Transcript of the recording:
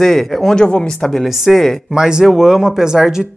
Onde eu vou me estabelecer? Mas eu amo apesar de